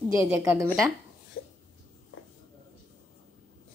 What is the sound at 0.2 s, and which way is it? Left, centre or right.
Speech, centre.